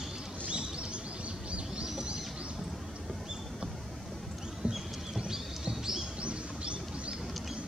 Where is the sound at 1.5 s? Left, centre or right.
Right.